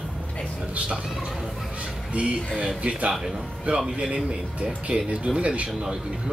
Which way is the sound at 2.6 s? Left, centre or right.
Right.